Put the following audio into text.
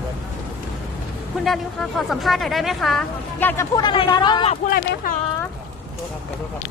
คุณดาริวคะขอสัมภาษณ์หน่อยได้ไหมคะ อยากจะพูดอะไรไหมคะ อยากพูดอะไรไหมคะ